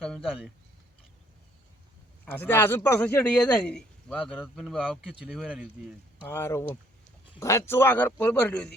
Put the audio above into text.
कमी झाले. असं ते अजून पावसाची शेड झाली. वाघरात पण भाव खिचडी व्हायला लागली होती. अरे घाच वाघर फुल भरली होती.